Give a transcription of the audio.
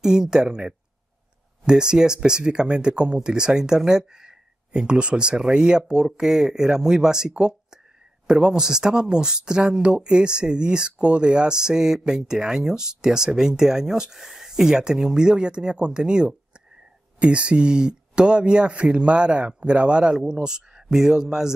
Internet. Decía específicamente cómo utilizar Internet, incluso él se reía porque era muy básico, pero vamos, estaba mostrando ese disco de hace 20 años, y ya tenía un video, ya tenía contenido. Y si todavía filmara, grabara algunos videos más.